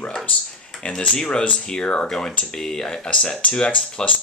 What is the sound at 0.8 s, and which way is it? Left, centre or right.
Speech, left.